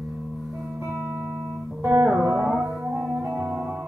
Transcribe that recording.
(no speech)